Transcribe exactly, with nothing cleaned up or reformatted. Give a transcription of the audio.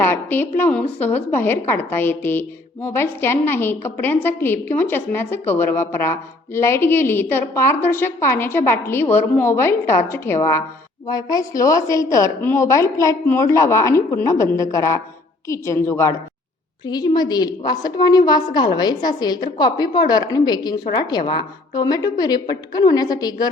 Tape लावून सहज बाहेर काढता येते. मोबाईल स्टँड नाही, कपड्यांचा क्लिप किंवा चष्म्याचं कव्हर वापरा. लाईट गेली तर पारदर्शक पाण्याच्या बाटलीवर मोबाईल टॉर्च ठेवा. वायफाय स्लो असेल तर मोबाईल फ्लाईट मोड लावा आणि पुन्हा बंद करा. किचन जुगाड. फ्रीजमधील वासटवाणे वास घालवायचा असेल तर कॉफी पावडर आणि बेकिंग सोडा ठेवा. टोमॅटो प्युरी पटकन होण्यासाठी.